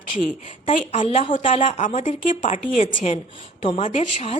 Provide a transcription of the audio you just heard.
তাই আল্লাহ তাআলা আমাদেরকে পাঠিয়েছেন তোমাদের সাহায্য।